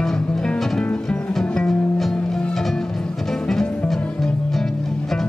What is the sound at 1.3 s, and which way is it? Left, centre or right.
Music, centre.